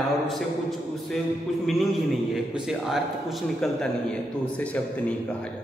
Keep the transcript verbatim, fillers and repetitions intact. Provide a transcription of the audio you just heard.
और उससे कुछ उससे कुछ मीनिंग ही नहीं है, उसे अर्थ कुछ निकलता नहीं है, तो उसे शब्द नहीं कहा जाता।